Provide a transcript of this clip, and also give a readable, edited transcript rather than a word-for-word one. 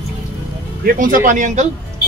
ये कौन सा पानी है अंकल?